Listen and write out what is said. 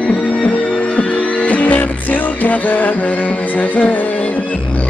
Never together, but I was ever.